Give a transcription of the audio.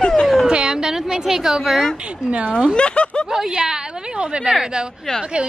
Okay, I'm done with my takeover. No. No. Well, yeah, let me hold it better though. Yeah. Okay, let